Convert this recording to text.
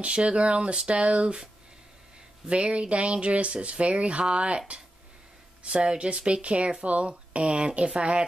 Sugar on the stove, very dangerous. It's very hot, so just be careful. And if I had